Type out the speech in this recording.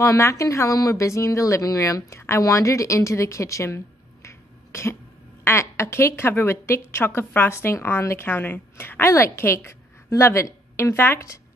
While Mac and Helen were busy in the living room, I wandered into the kitchen. A cake covered with thick chocolate frosting on the counter. I like cake. Love it. In fact.